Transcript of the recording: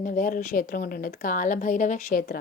പിന്നെ വേറൊരു ക്ഷേത്രം കൂടിയുണ്ട്, അത് കാലഭൈരവ ക്ഷേത്രം.